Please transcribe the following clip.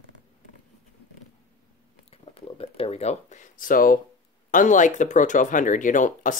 Come up a little bit. There we go. So unlike the Pro 1200, you don't